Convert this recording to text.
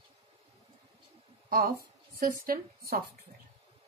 of system software.